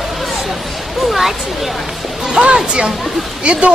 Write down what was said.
Платье. Платьем. И.